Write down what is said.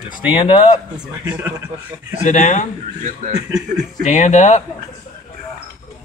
Stand up. Sit down. Stand up.